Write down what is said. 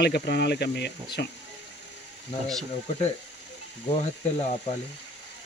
ప్రణాళిక మీ అంశం. ఒకటే, గోహత్యలు ఆపాలి.